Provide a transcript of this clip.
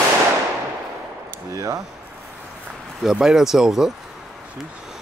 Ja. Ja, bijna hetzelfde. Precies.